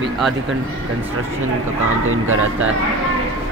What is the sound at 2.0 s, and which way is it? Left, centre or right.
Speech, right.